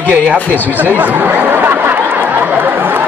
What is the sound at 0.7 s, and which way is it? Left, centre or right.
Chatter, right.